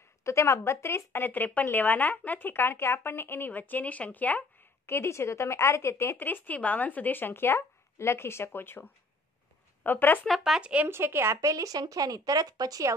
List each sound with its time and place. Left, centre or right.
0.2 s a woman's voice: left
4.8 s a woman's voice: left
6.1 s a woman's voice: left
10.2 s speech: centre
10.6 s speech: centre
10.9 s speech: right